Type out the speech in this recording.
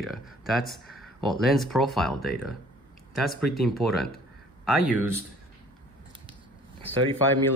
That's, well, lens profile data. That's pretty important. I used 35